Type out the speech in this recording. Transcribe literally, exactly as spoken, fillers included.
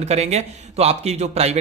करेंगे तो आपकी जो प्राइवेट।